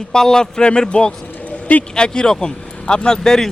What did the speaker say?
পাল্লার ফ্রেমের বক্স ঠিক একই রকম, আপনার 1.5।